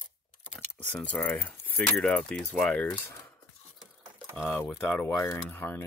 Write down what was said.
Since I figured out these wires without a wiring harness.